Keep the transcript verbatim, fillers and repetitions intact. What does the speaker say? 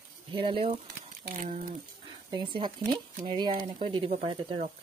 হেৰালেও টেঙেচি শাকখিনি মেৰিয়াই এনেকৈ দি দিব পাৰে, তেতিয়া।